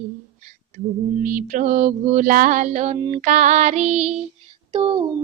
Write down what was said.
তুমি প্রভু লালনকারী, তুমি।